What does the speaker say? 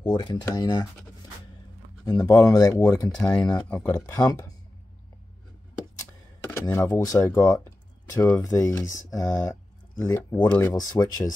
Water container. In the bottom of that water container, I've got a pump. And then I've also got two of these water level switches.